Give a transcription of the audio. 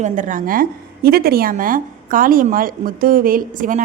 வந்துடுறாங்க. இது தெரியாமல் காளியம்மாள், முத்துவேல், சிவனா.